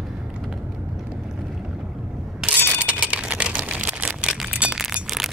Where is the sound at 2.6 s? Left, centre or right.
Right.